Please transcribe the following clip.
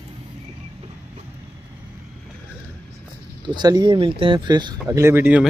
तो चलिए मिलते हैं फिर अगले वीडियो में।